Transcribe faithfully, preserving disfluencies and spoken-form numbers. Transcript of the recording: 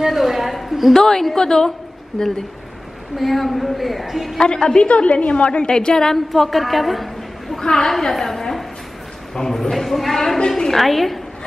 दो यार। दो इनको दो जल्दी। मैं हम लोग ले। अरे अभी तो लेनी है मॉडल टाइप, जा रैम्प वॉक करके अब। उखाड़ा भी जाता है। आइए।